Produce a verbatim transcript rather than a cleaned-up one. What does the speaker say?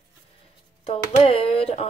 The lid on